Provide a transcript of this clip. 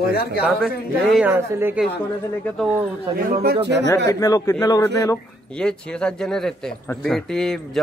कहाँ पे? ये यहाँ से लेके इस कोने से लेके तो वो सलीम मामू का घर। यहाँ कितने लोग रहते हैं लोग? ये 6-7 जने रहते हैं। अच्छा। बेटी।